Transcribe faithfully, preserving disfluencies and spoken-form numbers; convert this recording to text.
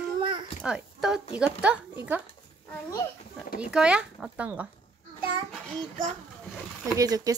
엄마. 어, 또 이것도? 이거? 아니. 어, 이거야? 어떤 거? 나 이거. 그게 좋겠어.